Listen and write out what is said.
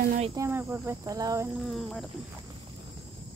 Bueno, ahorita me voy por este lado, no me muerden.